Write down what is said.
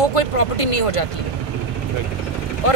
वो कोई प्रॉपर्टी नहीं हो जाती है। और।